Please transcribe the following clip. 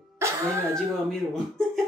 मैं अजीब अमीर हूँ।